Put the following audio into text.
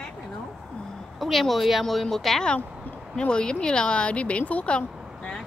Út nghe mùi cá không? Nghe mùi giống như là đi biển Phú Quốc không?